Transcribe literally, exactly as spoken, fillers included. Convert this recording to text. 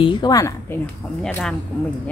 Các bạn ạ. Đây là khóm nha đam của mình nhé.